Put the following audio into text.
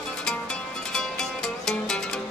(no speech)